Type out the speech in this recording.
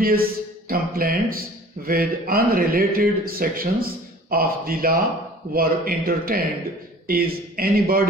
Complaints with unrelated sections of the law were entertained. Is anybody